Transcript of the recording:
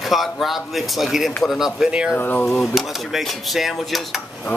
Cut. Rob looks like he didn't put enough in here. No, a little bit. Unless you make some sandwiches.